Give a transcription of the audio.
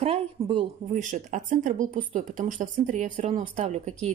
Край был вышит, а центр был пустой, потому что в центре я все равно ставлю какие-то